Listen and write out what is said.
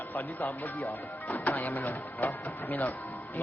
ตอนที่ซ้อมเมื่อกี้เหรอ ไม่ยังไม่ลง ไม่ลง